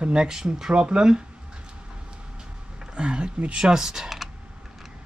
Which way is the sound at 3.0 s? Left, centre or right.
Right.